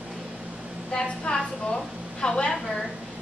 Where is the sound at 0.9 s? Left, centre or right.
Left.